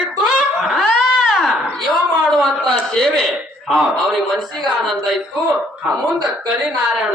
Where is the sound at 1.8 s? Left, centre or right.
Centre.